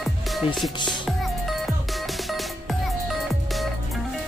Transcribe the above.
A6.